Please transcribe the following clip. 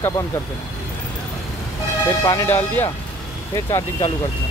का बंद कर देना, फिर पानी डाल दिया, फिर चार्जिंग चालू कर देना।